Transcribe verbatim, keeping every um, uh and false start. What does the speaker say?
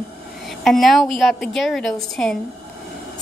And now we got the Gyarados tin.